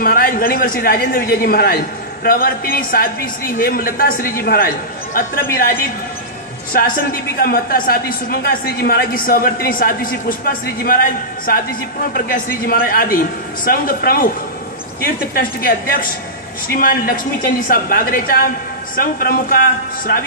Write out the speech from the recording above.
महाराज, गणिवर श्री राजेंद्र विजय जी महाराज, प्रवर्तिनी साध्वी श्री हेमलता श्री जी महाराज, अत्र विराजित शासन दीपिका महत्ता साध्वी सुमंगा श्री जी महाराज की सहवर्तिनी साध्वी श्री पुष्पा श्री जी महाराज, साध्वी श्री पूर्ण प्रज्ञा श्री जी महाराज आदि। संघ प्रमुख तीर्थ ट्रस्ट के अध्यक्ष श्रीमान लक्ष्मी चंद जी साहब बागरेचा, संघ प्रमुखा श्राविका।